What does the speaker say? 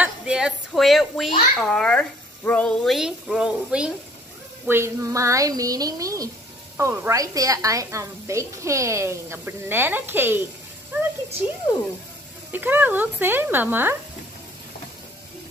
That's where we are rolling, rolling with my mini me. Oh, right there I am baking a banana cake. Oh, look at you. Look how it looks, eh, Mama?